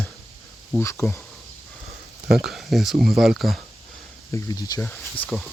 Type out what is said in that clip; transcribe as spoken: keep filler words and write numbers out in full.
Łóżko. Tak, jest umywalka. Jak widzicie, wszystko.